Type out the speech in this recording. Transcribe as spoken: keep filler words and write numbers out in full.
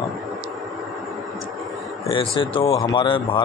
ऐसे तो हमारे भारत।